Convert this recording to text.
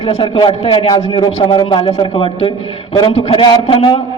असल्यासारखं वाटतंय आणि आज निरोप समारंभ आल्यासारखं वाटतोय, परंतु खऱ्या अर्थानं.